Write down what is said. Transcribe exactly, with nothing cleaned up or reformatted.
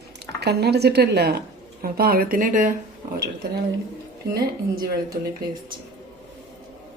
കണ്ണടച്ചിട്ടല്ല, ആ പാകത്തിനിടുക ഓരോരുത്തരുടെ അളവിന്. പിന്നെ ഇഞ്ചി വെളുത്തുള്ളി പേസ്റ്റ്.